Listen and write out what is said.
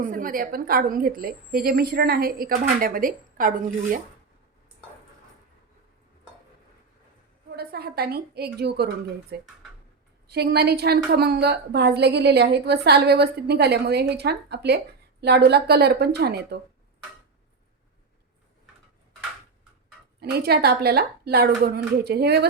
मध्ये आपण काढून घेतले. हे जे मिश्रण आहे एका भांड्यामध्ये काढून घेऊया. थोडंसं हाताने एकजीव करून घ्यायचंय. शेंगदाणे छान खमंग भाजले गेलेले आहेत व साल व्यवस्थित निघाल्यामुळे हे छान आपले लाडूला कलर पण छान येतो. आणि याचे आता आपल्याला लाडू बनवून घ्यायचे. हे व्यवस्थित.